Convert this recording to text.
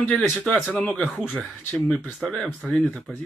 Деле ситуация намного хуже, чем мы представляем. В стране нет оппозиции.